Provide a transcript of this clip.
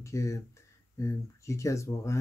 که یکی از واقعا.